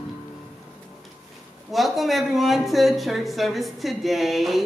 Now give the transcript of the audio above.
Welcome everyone to church service today.